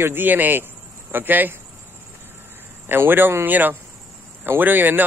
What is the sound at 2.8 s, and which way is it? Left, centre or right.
A man's voice, right.